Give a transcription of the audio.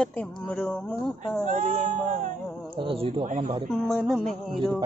तिम्रो मुहारमा। জুইটো অকণমান বঢ়াই। मन मेरो।